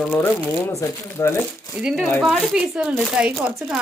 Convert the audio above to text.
90. മൂന്ന് സെറ്റ് എടുത്താൽ ഇതിന്റെ ഒരുപാട് പീസുകളുണ്ട് കേട്ടോ. ഈ കുറച്ച്.